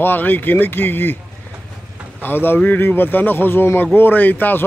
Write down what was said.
هغې کې نه کېږي. او دا ویډیو به ته نه خوځوم، ګورئ تاسو.